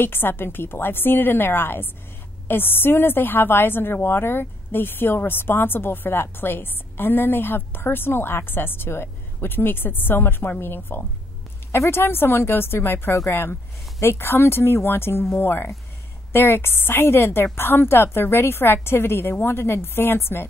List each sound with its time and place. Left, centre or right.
0.0 s a woman's voice: left